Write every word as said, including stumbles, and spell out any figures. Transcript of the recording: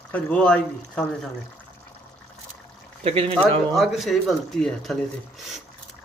खुशबू आएगी सामने सामने। आग आग सही बलती है थले से।